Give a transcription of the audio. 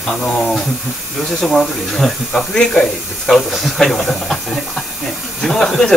領収書もらうときにね、学芸会で使うとかね、書いてもらったんですね。ね、自分が履くんじゃ